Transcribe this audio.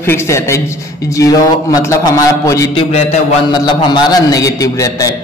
Fix रहता है। 0 मतलब हमारा पॉजिटिव रहता है, 1 मतलब हमारा नेगेटिव रहता है।